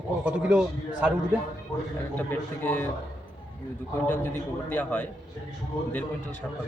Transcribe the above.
কত কিলো সার উঠবে? একটা বেড থেকে 2 কুইন্টাল যদি গোবর দেওয়া হয়, 1.5 কুইন্টাল সার পাবে।